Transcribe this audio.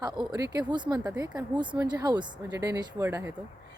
हा रिके हुस म्हणतात हे, कारण हुस म्हणजे हाऊस, म्हणजे डेनिश वर्ड आहे तो.